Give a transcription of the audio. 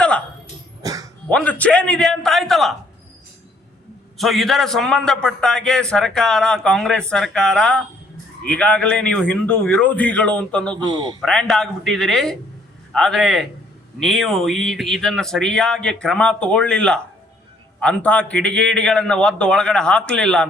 ಒಂದು ಚೇನ್ ಇದೆ ಅಂತ ಆಯ್ತಲ್ಲ. ಸೊ ಇದರ ಸಂಬಂಧಪಟ್ಟಾಗೆ ಸರ್ಕಾರ, ಕಾಂಗ್ರೆಸ್ ಸರ್ಕಾರ ಈಗಾಗಲೇ ನೀವು ಹಿಂದೂ ವಿರೋಧಿಗಳು ಅಂತ ಅನ್ನೋದು ಬ್ರ್ಯಾಂಡ್ ಆಗಿಬಿಟ್ಟಿದ್ದೀರಿ. ಆದರೆ ನೀವು ಇದನ್ನು ಸರಿಯಾಗಿ ಕ್ರಮ ತಗೊಳ್ಳಿಲ್ಲ, ಅಂಥ ಕಿಡಿಗೇಡಿಗಳನ್ನು ಒದ್ದು ಒಳಗಡೆ ಹಾಕಲಿಲ್ಲ.